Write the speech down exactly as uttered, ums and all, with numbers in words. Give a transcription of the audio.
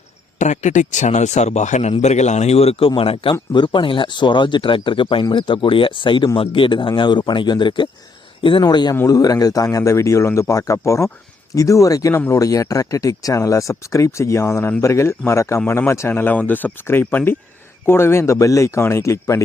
Tractor Tech channel சார்பாக நண்பர்கள் அனைவருக்கும் வணக்கம். விற்பனையில் ஸ்வராஜ் டிராக்டருக்கு பயன்படுத்தக்கூடிய சைடு மக்கேடு தாங்க விற்பனைக்கு வந்திருக்கு. இதனுடைய முழு விவரங்கள் தாங்க அந்த வீடியோவில் வந்து பார்க்க போகிறோம். இது வரைக்கும் நம்மளுடைய டிராக்டர்டெக் சேனலை சப்ஸ்கிரைப் செய்யாத நண்பர்கள் மறக்காம நம்ம சேனலை வந்து சப்ஸ்கிரைப் பண்ணி கூடவே இந்த பெல் ஐக்கானை கிளிக் பண்ணி.